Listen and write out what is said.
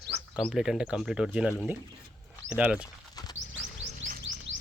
Complete అంటే complete original ఉంది. ఇది ఆలోచన.